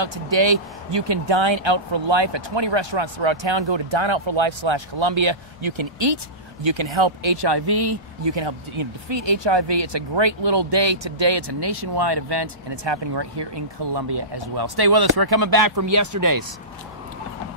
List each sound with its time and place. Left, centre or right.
0.0 s speech: right